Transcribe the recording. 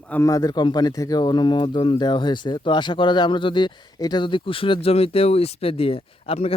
আমাদের কোম্পানি থেকে অনুমোদন দেওয়া হয়েছে। তো আশা করা যায় আমরা যদি এটা যদি কুসুরের জমিতেও স্প্রে দিয়ে আপনার।